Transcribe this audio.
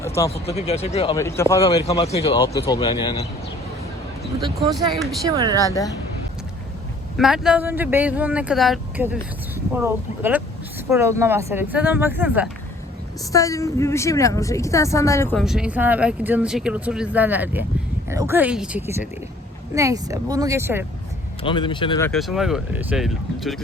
Tam Foot Locker gerçek bir ama ilk defa bir Amerikan markasına gidiyor outlet olmayan yani. Burada konser gibi bir şey var herhalde. Mert'le az önce beyzbolun ne kadar kötü bir spor olduğuna bahsettik. Zaten baksanıza. Stadyum gibi bir şey bile yapmışlar. İki tane sandalye koymuşlar. İnsanlar belki canını çeker oturur izlerler diye. Yani o kadar ilgi çekici değil. Neyse, bunu geçelim. Ama bizim iş yerinde bir arkadaşım var ya, şey çocuk.